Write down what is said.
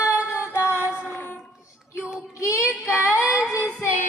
उदास हूँ, क्योंकि कल जिसे।